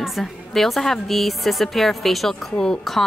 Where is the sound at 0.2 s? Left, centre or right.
Centre.